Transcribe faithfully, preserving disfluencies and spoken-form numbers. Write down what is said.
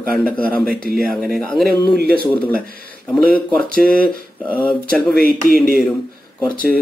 കണ്ട് കയറാൻ പറ്റില്ല, അങ്ങനെ അങ്ങനെയൊന്നുമില്ല സുഹൃത്തുക്കളെ. നമ്മൾ കുറച്ച് ചിലപ്പോൾ വെയിറ്റ് ചെയ്യേണ്ടി വരും, കുറച്ച്.